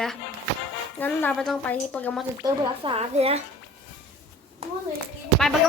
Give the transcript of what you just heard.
งั้นเราไปต้องไปที่โปเกมอนเซ็นเตอร์เพื่อรักษาสินะ ไปโปเก